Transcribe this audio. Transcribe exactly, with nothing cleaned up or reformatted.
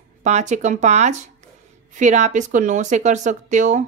पाँच एकम पाँच। फिर आप इसको नौ से कर सकते हो।